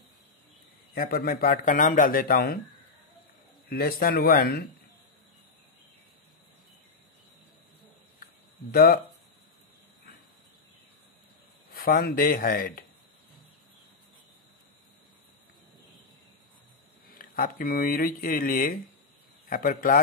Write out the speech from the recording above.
यहाँ पर मैं पाठ का नाम डाल देता हूँ, Lesson 1 the fun they had. आपकी मेमोरी के लिए यहाँ पर क्लास।